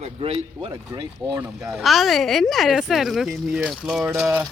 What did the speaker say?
What a great Onam, guys. അതെ, എന്നാ രസമായിരുന്നു. Came here in Florida.